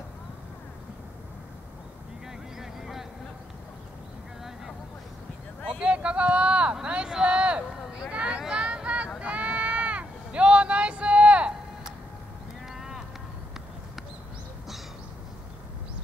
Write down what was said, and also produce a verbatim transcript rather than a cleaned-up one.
オッケー、香川ナイス。頑張って。両ナイス。